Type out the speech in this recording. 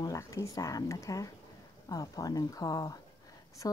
หลักที่3นะคะ พอ1คอ